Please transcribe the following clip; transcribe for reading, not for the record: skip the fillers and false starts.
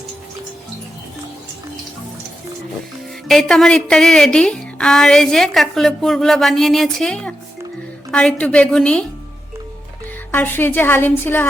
এই তো আমার ইফতারি রেডি। আর এই যে কাকলের পুরগুলো বানিয়ে নিয়েছি, আর একটু বেগুনি, আর ফ্রিজে হালিম ছিল।